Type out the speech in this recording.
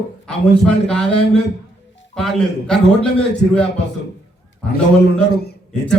ఆ మున్సిపాలిటీకి ఆదాయం లేదు, పాడలేదు. కానీ రోడ్ల మీద చిరు వ్యాపారస్తులు, పండ్ల వాళ్ళు ఉండరు.